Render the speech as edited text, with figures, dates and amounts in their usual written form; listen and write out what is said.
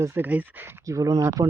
Guys, কি বলবো না।